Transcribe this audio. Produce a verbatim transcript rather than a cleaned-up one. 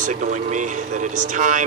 Signaling me that it is time.